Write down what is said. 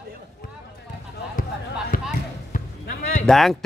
Đáng.